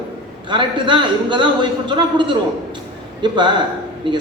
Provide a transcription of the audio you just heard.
Correct தான், இவங்க தான் ஒய்ஃப்னு சொன்னால் கொடுத்துருவோம். இப்போ நீங்கள்.